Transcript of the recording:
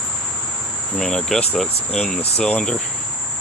I mean, I guess that's in the cylinder.